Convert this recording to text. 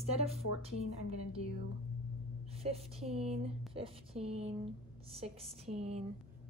Instead of 14, I'm gonna do 15, 15, 16.